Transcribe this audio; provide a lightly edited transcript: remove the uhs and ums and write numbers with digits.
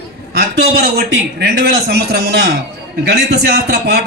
October 1, 2000 సంవత్సరమున గణిత శాస్త్ర పాఠ.